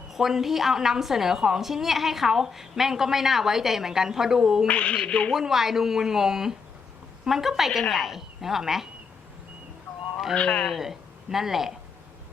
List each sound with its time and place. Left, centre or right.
0.1 s a woman's voice: centre
4.7 s speech: left
5.3 s a woman's voice: centre
10.3 s speech: left
10.7 s speech: centre